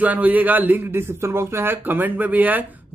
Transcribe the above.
Join होइएगा, link description box में है, comment में भी है।